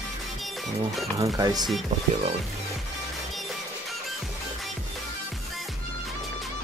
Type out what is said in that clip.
Vamos arrancar esse papelão.